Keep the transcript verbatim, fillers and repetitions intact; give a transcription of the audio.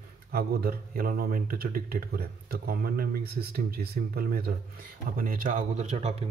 अगोदर याला nomenclature dictate करूया. तर कॉमन नेमिंग सिस्टीमची सिम्पल मेथड आपण याच्या अगोदरच्या टॉपिक.